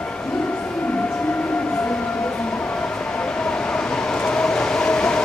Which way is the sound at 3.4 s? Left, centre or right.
Centre.